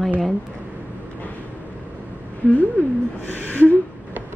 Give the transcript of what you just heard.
Ayan.